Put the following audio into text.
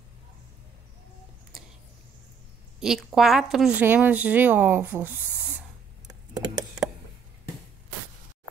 E 4 gemas de ovos.